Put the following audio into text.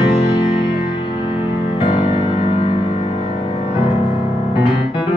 (no speech)